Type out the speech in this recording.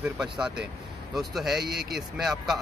फिर पछताते हैं। दोस्तों है ये कि इसमें आपका